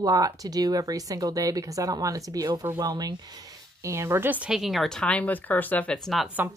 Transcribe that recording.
Lot to do every single day because I don't want it to be overwhelming. And we're just taking our time with Cursive. It's not something.